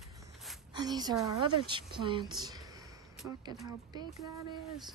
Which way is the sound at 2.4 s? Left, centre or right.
Centre.